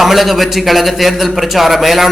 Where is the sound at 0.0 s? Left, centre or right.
Centre.